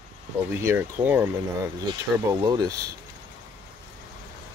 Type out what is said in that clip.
Over here in Coram, and there's a Turbo Lotus.